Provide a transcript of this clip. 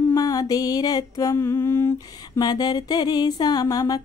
మా ధీరత్వం. Mother Teresa మమ.